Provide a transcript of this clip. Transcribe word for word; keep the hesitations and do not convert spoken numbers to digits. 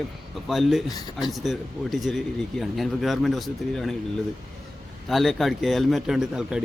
പല്ല് അടിച്ച് പൊട്ടിച്ചിരിക്കുകയാണ്. ഞാനിപ്പോൾ ഗവൺമെൻറ് ആശുപത്രിയിലാണ് ഉള്ളത്. തലയൊക്കെ അടിക്കുക, ഹെൽമെറ്റ് കൊണ്ട് തലക്കടി.